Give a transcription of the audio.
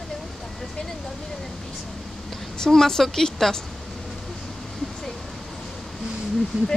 No les gusta, prefieren dormir en el piso. Son masoquistas. Sí.